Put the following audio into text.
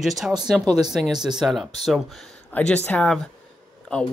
Just how simple this thing is to set up. So I just have a